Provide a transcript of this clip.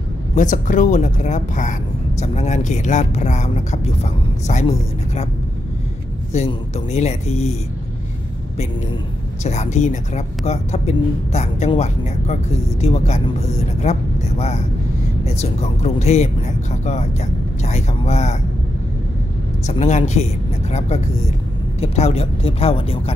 เมื่อสักครู่นะครับผ่านสำนักงานเขตลาดพร้าวนะครับ อยู่ฝั่งซ้ายมือนะครับ ซึ่งตรงนี้แหละที่ เป็นสถานที่นะครับ ก็ถ้าเป็นต่างจังหวัดเนี่ยก็คือที่ว่าการอำเภอนะครับ แต่ว่า ในส่วนของกรุงเทพนะเขาก็จะใช้คำว่า สำนักงานเขตนะครับ ก็คือเทียบเท่าเดียวกัน